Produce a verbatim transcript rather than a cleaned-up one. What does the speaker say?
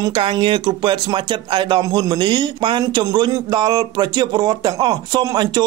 ការងារគ្រូពេទ្យស្ម័គ្រចិត្តឯកឧត្តមហ៊ុនម៉ានីបានជំរុញដល់ប្រជាពលរដ្ឋទាំងអស់សូមអញ្ជើញ។